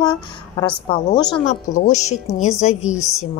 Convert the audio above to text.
Расположена площадь Независимости.